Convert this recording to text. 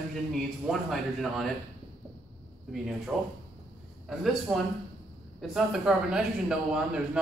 Nitrogen needs one hydrogen on it to be neutral. And this one, it's not the carbon-nitrogen double bond, there's